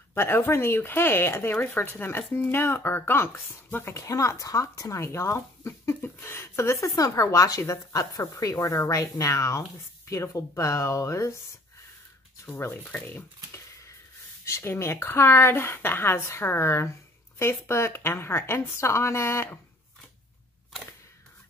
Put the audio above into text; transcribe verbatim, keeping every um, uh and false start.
But over in the U K, they refer to them as no or gonks. Look, I cannot talk tonight, y'all. So this is some of her washi that's up for pre-order right now. This beautiful bows. It's really pretty. She gave me a card that has her Facebook and her Insta on it.